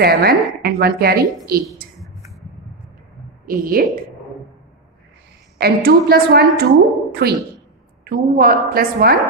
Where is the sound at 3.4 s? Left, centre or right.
Right.